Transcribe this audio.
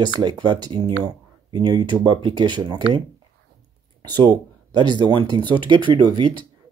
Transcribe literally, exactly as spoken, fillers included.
Just like that in your in your YouTube application. Okay, so that is the one thing. So to get rid of it,